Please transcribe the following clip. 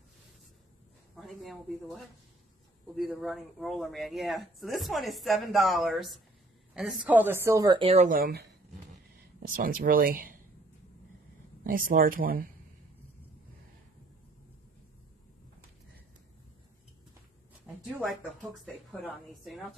Running Man will be the what? Will be the running roller man, yeah. So this one is $7, and this is called a silver heirloom. This one's really nice large one. I do like the hooks they put on these, so you don't have to